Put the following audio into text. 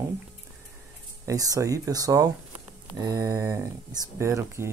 É isso aí, pessoal. Espero que